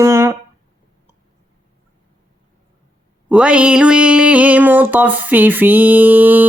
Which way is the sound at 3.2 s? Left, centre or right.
Centre.